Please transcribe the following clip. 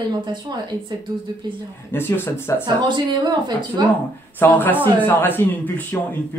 L'alimentation et cette dose de plaisir, en fait. Bien sûr, ça rend généreux, en fait, tu vois. Ça enracine une pulsion.